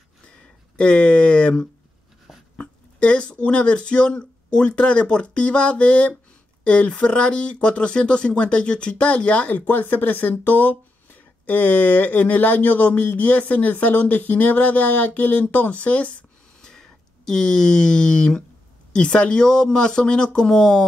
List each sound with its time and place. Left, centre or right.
0.7 s speech: centre
16.6 s speech: centre